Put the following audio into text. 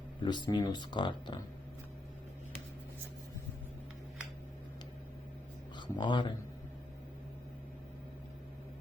Плюс-мінус карта. Хмари.